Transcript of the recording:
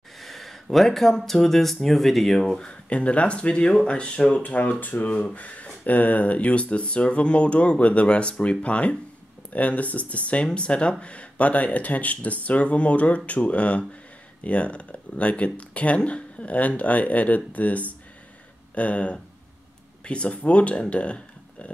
Welcome to this new video. In the last video I showed how to use the servo motor with the Raspberry Pi, and this is the same setup, but I attached the servo motor to a like a can, and I added this piece of wood and a